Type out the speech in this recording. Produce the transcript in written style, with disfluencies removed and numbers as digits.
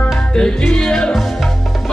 Te quiero.